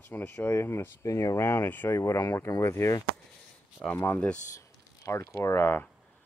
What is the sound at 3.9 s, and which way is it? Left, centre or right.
Speech, left.